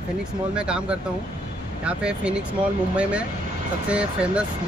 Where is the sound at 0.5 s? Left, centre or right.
Centre.